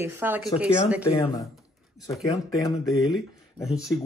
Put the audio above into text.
Fala o que é isso daqui. Antena. Isso aqui é a antena dele. A gente segura.